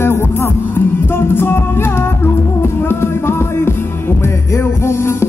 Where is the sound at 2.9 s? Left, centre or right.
Left.